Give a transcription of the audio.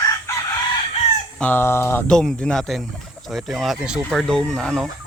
dome din natin. So ito yung ating super dome na ano.